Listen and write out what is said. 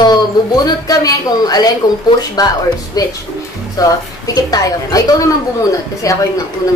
So, bubunot kami kung alin, kung push ba or switch. So, pikit tayo. O, ikaw naman bumunot kasi ako yung unang.